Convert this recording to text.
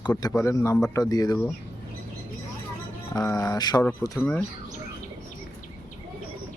করতে পারেন, নাম্বারটা দিয়ে দেবো। সর্বপ্রথমে।